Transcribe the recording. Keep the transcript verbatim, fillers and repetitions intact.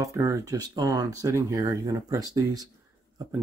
Softener is just on, sitting here, you're gonna press these up and